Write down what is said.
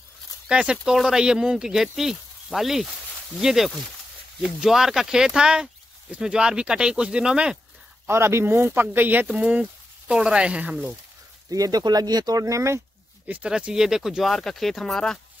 कैसे तोड़ रही है मूंग की खेती वाली। ये देखो, ये ज्वार का खेत है, इसमें ज्वार भी कटेगी कुछ दिनों में, और अभी मूंग पक गई है तो मूंग तोड़ रहे हैं हम लोग। तो ये देखो लगी है तोड़ने में इस तरह से। ये देखो ज्वार का खेत हमारा।